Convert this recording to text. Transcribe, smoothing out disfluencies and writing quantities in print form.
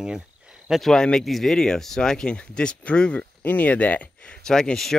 And that's why I make these videos, so I can disprove any of that. So I can show.